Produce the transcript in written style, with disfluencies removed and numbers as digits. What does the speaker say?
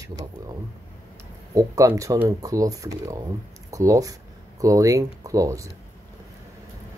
취급하고요. 옷감 천은 cloth고요. Cloth, clothing, clothes.